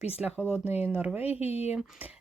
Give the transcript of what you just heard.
Після холодної Норвегії.